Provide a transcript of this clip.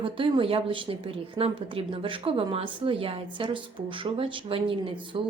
Готуємо яблучний пиріг. Нам потрібно вершкове масло, яйця, розпушувач, ванільний цукор.